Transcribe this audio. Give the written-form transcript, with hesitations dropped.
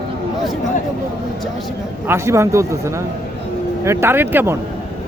80 ভাঙতে বলছে, 80 ভাঙতে। 80 ভাঙতে বলতেছে না? টার্গেট কেমন?